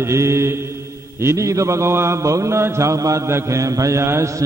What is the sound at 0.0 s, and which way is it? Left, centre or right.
Mantra, right.